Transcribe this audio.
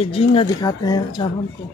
झींगा दिखाते हैं आज आप हमको।